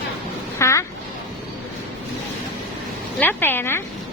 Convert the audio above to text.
ฮะ แล้วแต่นะ